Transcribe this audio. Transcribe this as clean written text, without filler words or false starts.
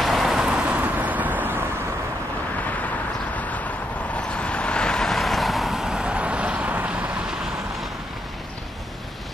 (no speech)